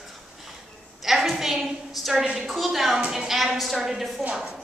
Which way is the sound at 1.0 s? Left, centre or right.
Centre.